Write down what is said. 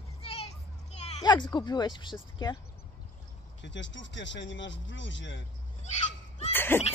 Wszystkie. Jak zgubiłeś wszystkie? Przecież tu w kieszeni masz, w bluzie.